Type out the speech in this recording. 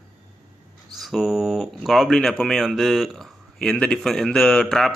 So goblin எப்போவுமே வந்து எந்த ட்ராப்.